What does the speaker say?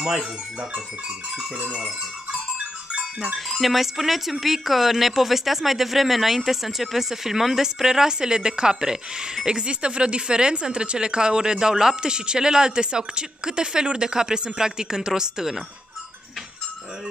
Mai bun, dacă se ține, și cele nu au la fel. Da. Ne mai spuneți un pic, ne povesteați mai devreme, înainte să începem să filmăm, despre rasele de capre. Există vreo diferență între cele care dau lapte și celelalte sau câte feluri de capre sunt practic într-o stână?